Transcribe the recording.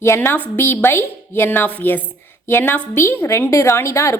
N of B by N of S. N of B ரெண்டு ராணி தான்.